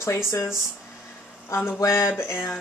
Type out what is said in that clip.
Places on the web, and